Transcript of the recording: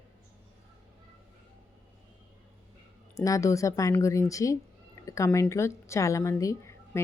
నా దోశ ప్యాన్ గురించి కమెంట్లో చాలామంది.